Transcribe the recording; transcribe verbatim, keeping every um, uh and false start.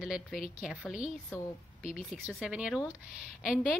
It very carefully. So baby six to seven year old. And then.